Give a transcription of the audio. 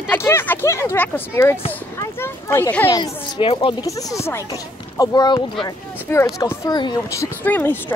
I can't interact with spirits like I can in spirit world, because this is like a world where spirits go through you, which is extremely strange.